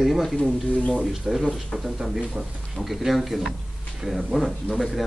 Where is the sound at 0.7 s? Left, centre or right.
Left.